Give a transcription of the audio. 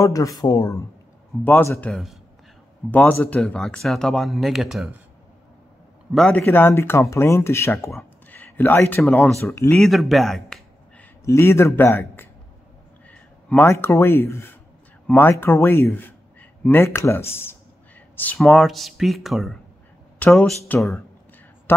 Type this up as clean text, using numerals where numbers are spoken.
Order form positive، positive عكسها طبعا negative. بعد كده عندي complaint الشكوى. ال item العنصر، leather bag، leather bag، microwave، microwave، necklace، smart speaker، toaster.